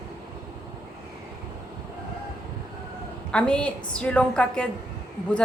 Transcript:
আমি শ্রীলঙ্কাকে বোঝা।